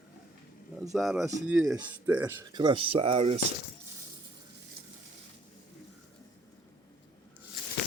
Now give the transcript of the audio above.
А зараз є теж красавець.